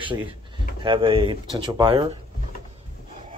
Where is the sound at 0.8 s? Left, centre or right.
Centre.